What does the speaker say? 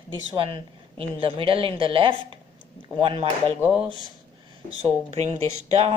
This one in the middle, in the left, one marble goes. So bring this down.